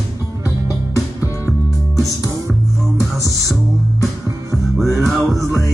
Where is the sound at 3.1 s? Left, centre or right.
Right.